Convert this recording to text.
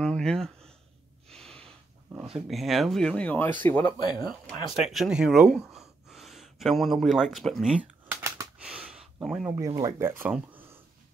Around here. I think we have. Here we go. I see what up there. Last Action Hero. Film one nobody likes but me. Now, why nobody ever liked that film?